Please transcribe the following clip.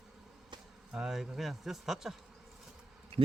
아, 이거 그냥 됐어, 닫자.